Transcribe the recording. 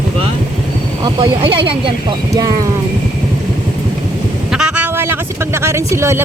Ba? Opo, yung, ay, ayan, dyan po. Yan. Nakakaawa lang kasi pag nakarin si Lola.